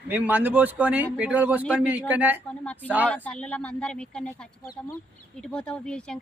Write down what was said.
మేము మందు పోసుకొని, పెట్రోల్ పోసుకొని మేము ఇక్కడనే మా పిల్లల తల్లులం అందరం ఇక్కడనే చచ్చిపోతాము. ఇటు పోతాము.